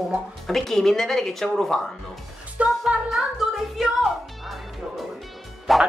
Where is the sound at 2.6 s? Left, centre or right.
Right.